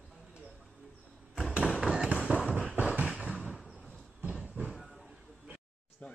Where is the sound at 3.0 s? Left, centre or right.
Centre.